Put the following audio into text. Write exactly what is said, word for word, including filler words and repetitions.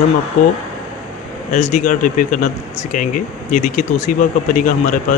हम आपको SD card repair करना सिखाएंगे। ये देखिए तोशिबा कंपनी का हमारे पास।